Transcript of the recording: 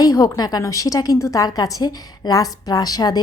হোক না কেন সেটা কিন্তু তার কাছে রাজপ্রাসাদের।